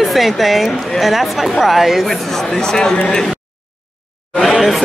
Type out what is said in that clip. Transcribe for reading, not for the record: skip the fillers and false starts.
Same thing, and that's my prize. Wait, they say leave it. This